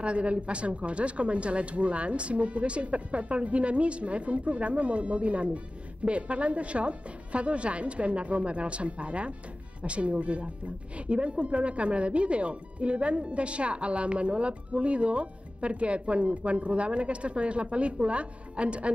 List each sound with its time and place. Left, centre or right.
0.0 s speech: right